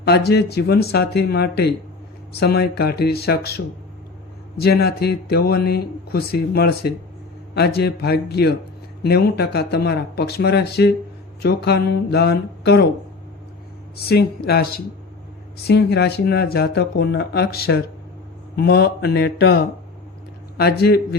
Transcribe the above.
આજે જીવનસાથી માટે સમય કાઢી શકશો, જેનાથી તેઓની ખુશી મળશે. આજે ભાગ્ય 90% તમારા પક્ષમાં રહેશે. ચોખાનું દાન કરો. સિંહ રાશિ. સિંહ રાશિના જાતકોના અક્ષર મ અને ટ. આજે.